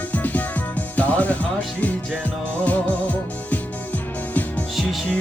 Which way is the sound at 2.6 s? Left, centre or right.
Left.